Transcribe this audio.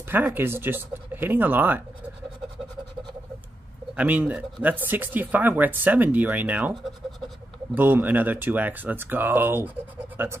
Pack is just hitting a lot. I mean, that's 65. We're at 70 right now. Boom, another 2x. Let's go. Let's